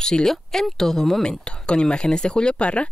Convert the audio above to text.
Auxilio en todo momento. Con imágenes de Julio Parra,